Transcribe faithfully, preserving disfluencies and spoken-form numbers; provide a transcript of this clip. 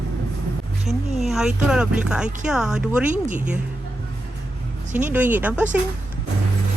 Macam ni. Hari tu Rara beli kat IKEA dua ringgit je. Sini dua ringgit enam puluh sen.